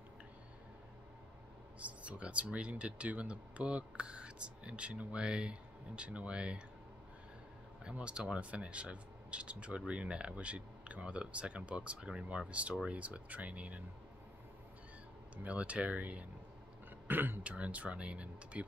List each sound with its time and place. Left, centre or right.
1.8 s speech: right
7.9 s speech: right
15.3 s speech: right
17.1 s speech: right
17.4 s speech: right